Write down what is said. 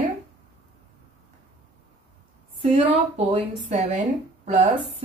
0.7 plus.